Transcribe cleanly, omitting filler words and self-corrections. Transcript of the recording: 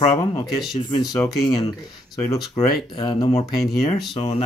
Problem. Okay, she's been soaking, and so it looks great. No more pain here. So now.